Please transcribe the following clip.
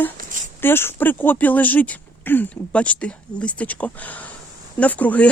Теж в прикопі лежить. Бачите, листячко навкруги.